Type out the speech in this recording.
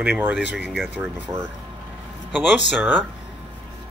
Many more of these we can get through before. Hello, sir.